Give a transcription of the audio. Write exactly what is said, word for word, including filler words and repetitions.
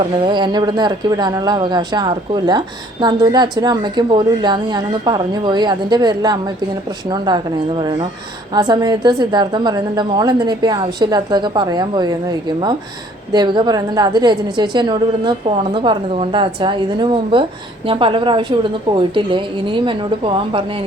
പറഞ്ഞത്. എന്നെ ഇവിടുന്ന് ഇറക്കി വിടാനുള്ള അവകാശം ആർക്കുമില്ല, നന്ദുവിന്റെ അച്ഛനും അമ്മയ്ക്കും പോലും ഇല്ലയെന്ന് ഞാനൊന്ന് പറഞ്ഞു പോയി. അതിന്റെ പേരിൽ അമ്മ ഇപ്പം ഇങ്ങനെ പ്രശ്നം ഉണ്ടാക്കണേന്ന് പറയണു. ആ സമയത്ത് സിദ്ധാർത്ഥൻ പറയുന്നുണ്ട്, മോൾ എന്തിനാ ഇപ്പം ആവശ്യമില്ലാത്തതൊക്കെ പറയാൻ പോയെന്ന് ചോദിക്കുമ്പം ദേവിക പറയുന്നുണ്ട്, അത് രജനി ചേച്ചി എന്നോട് ഇവിടുന്ന് പോകണമെന്ന് പറഞ്ഞത് കൊണ്ടാ അച്ഛാ. ഇതിനു മുമ്പ് ഞാൻ പല പ്രാവശ്യം ഇവിടുന്ന് പോയിട്ടില്ലേ, ഇനിയും എന്നോട് പോകാൻ പറഞ്ഞാൽ.